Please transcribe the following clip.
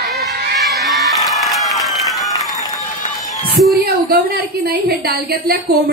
सूर्य उगवणार की नाही हे डालग्यातल्या कोंबड्या.